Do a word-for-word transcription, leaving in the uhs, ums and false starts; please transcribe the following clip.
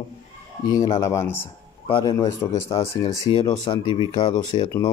Y en la alabanza. Padre nuestro que estás en el cielo, santificado sea tu nombre.